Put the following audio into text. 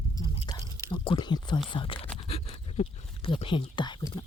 มาแม่ค่ะ มาขุดเห็ดซอยสาวเดือน เกือบแห้งตายเบิดเนาะ